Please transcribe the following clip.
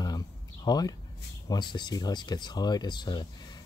hard. Once the seed husk gets hard, it's a